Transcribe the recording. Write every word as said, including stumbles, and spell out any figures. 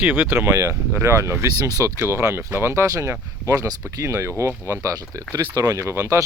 Який витримає реально вісімсот кілограмів навантаження, можна спокійно його вантажити. Тристороннє вивантаження.